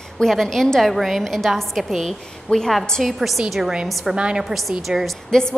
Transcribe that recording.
We have an endo room, endoscopy. We have two procedure rooms for minor procedures. This